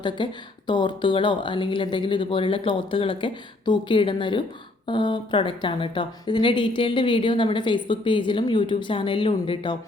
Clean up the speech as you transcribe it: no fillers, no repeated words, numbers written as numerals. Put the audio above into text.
ഇതൊക്കെ തോർത്തുകളോ അല്ലെങ്കിൽ എന്തെങ്കിലും ഇതുപോലുള്ള ക്ലോത്തുകളൊക്കെ തൂക്കിയിടുന്നൊരു പ്രൊഡക്റ്റാണ് കേട്ടോ. ഇതിന്റെ ഡീറ്റെയിൽഡ് വീഡിയോ നമ്മുടെ ഫേസ്ബുക്ക് പേജിലും യൂട്യൂബ് ചാനലിലും ഉണ്ട് കേട്ടോ.